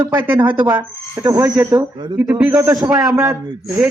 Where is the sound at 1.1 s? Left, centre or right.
Right.